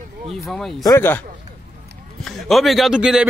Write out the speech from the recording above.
E vamos a isso. Tá legal. Obrigado, Guilherme.